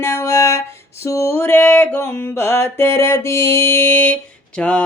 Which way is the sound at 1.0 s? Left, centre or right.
Left.